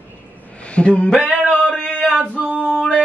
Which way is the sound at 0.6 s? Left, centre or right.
Left.